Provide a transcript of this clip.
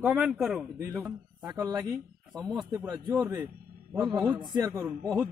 Comment କରୁନ୍। ଦୁଇ ଲୋକ ତାକର ଲାଗି ସମସ୍ତେ ପୁରା ଜୋରରେ ପୁରା ବହୁତ ସେୟାର କରୁନ୍, ବହୁତ।